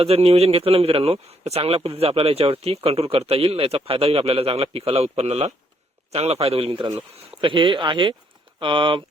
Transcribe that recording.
जर नियोजन घेतलं ना मित्रांनो, तर चांगल्या पद्धतीने आपल्याला याच्यावरती कंट्रोल करता येईल. याचा फायदा होईल आपल्याला चांगला, पिकाला, उत्पन्नाला चांगला फायदा होईल मित्रांनो. तर हे आहे.